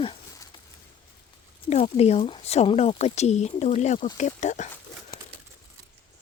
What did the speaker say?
ดอกเดียว สองดอกก็จี โดนแล้วก็เก็บเต๊อะ